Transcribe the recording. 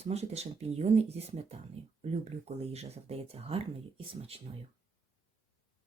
Смажити шампіньйони зі сметаною. Люблю, коли їжа завдається гарною і смачною.